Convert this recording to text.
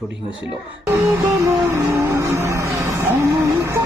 Shooting হয়েছিল।